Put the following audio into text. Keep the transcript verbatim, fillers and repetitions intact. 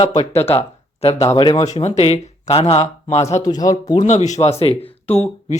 पटतं का? तर दाभाडे मावशी म्हणते, कान्हा, माझा तुझ्यावर पूर्ण विश्वास आहे, तू.